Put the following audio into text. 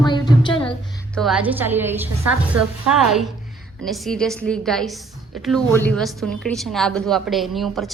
My YouTube channel. તો આજે ચાલી રહી છે સાફ સફાઈ અને સિરિયસલી ગાઈસ, એટલું ઓલી વસ્તુ નીકળી છે ને આ બધું આપણે ન્યૂ.